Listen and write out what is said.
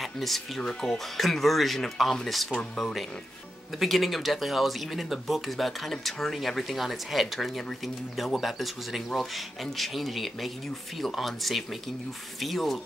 Atmospherical conversion of ominous foreboding. The beginning of Deathly Hallows, even in the book, is about kind of turning everything on its head, turning everything you know about this wizarding world and changing it, making you feel unsafe, making you feel